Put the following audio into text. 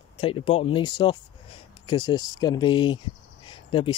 Take the bottom leaves off because it's going to be, there'll be